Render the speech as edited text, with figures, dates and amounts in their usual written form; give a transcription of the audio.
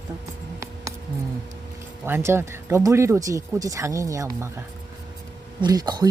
완전 러블리 로지 잎꽂이 장인이야 엄마가. 우리 거의.